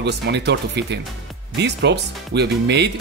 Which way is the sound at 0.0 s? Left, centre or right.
Right.